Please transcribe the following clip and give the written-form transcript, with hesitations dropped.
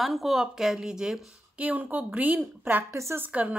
को आप कह लीजिए कि उनको ग्रीन प्रैक्टिसेस करना।